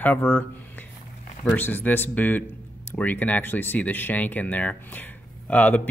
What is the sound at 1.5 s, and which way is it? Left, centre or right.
Speech, left.